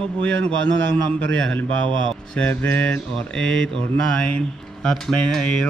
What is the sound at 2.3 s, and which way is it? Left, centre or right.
Mantra, left.